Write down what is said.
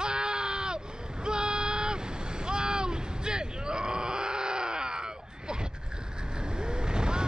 Oh! Fuck! Oh shit!